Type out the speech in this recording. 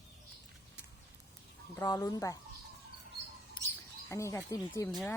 รอลุ้นไป อันนี้ก็จิ้มจิ้มใช่ไหม